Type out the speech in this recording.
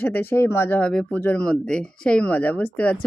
সাথে সেই মজা হবে পুজোর মধ্যে, সেই মজা, বুঝতে পারছো?